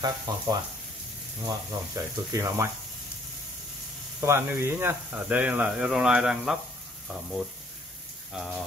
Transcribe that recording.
Khác hoàn toàn, đúng không ạ? Dòng chảy cực kỳ là mạnh. Các bạn lưu ý nhé, ở đây là Aerolife đang lắp ở một.